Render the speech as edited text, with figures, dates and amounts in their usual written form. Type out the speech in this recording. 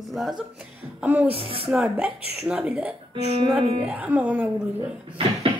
Lazım. Ama o istisna, belki şuna bile, şuna bile ama ona vuruluyor.